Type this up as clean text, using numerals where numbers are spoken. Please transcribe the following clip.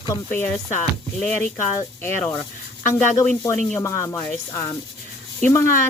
Compare sa clerical error. Ang gagawin po ninyo, mga Mars, yung mga